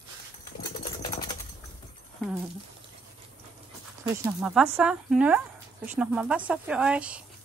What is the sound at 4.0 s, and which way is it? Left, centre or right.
Speech, centre.